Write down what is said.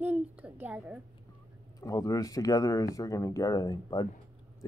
Together. Well, they're as together as they're gonna get, I think, bud.